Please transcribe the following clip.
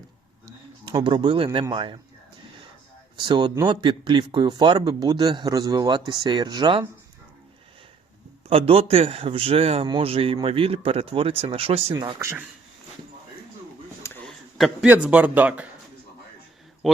Обробили, немає. Все одно під плівкою фарби буде розвиватися іржа, а доти вже може і мовіль перетвориться на щось інакше. Капець бардак.